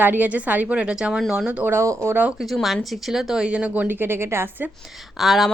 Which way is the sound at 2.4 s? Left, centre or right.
Centre.